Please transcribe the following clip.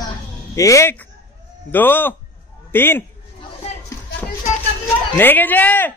1 2 3 नहीं कीजिए।